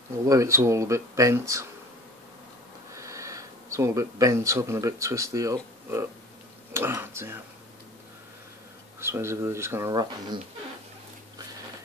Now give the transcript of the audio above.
Although it's all a bit bent, it's all a bit bent up and a bit twisty up, but oh dear. I suppose if they're just going to wrap them and